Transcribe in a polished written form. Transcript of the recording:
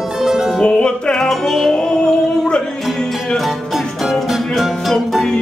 Vou até à Mouraria, tristonha, sombria.